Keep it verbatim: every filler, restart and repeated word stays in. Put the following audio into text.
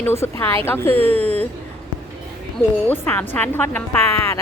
นูสุดท้ายก็คือ หมูสามชั้นทอดน้ำปลา